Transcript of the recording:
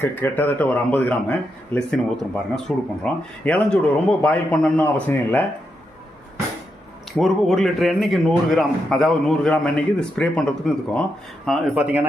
கிட்டத்தட்ட ஒரு 50 gram lecithin ஊற்றுறோம் பாருங்கள். சூடு பண்ணுறோம். இளஞ்சூடு, ரொம்ப பாயில் பண்ணணும்னு அவசியம் இல்லை. ஒரு லிட்டர் எண்ணெய்க்கு 100 கிராம், அதாவது 100 கிராம் எண்ணெய்க்கு இது ஸ்ப்ரே பண்ணுறதுக்கும் இதுக்கும். இது பார்த்திங்கன்னா.